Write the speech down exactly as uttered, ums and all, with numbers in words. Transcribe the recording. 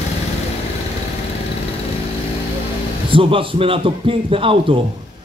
Zobaczmy na to piękne auto.